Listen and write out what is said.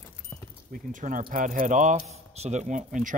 We can turn our pad head off so that when